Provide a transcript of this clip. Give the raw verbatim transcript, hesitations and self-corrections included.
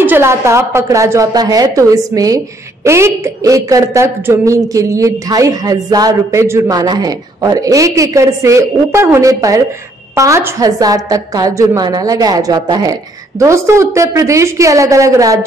जलाता पकड़ा जाता है तो इसमें एक एकड़ तक जमीन के लिए ढाई हजार रुपए जुर्माना है और एक एकड़ से ऊपर होने पर पांच हजार तक का जुर्माना लगाया जाता है। दोस्तों, उत्तर प्रदेश के अलग अलग राज्यों।